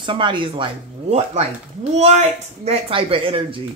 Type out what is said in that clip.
Somebody is like, what? Like, what? That type of energy.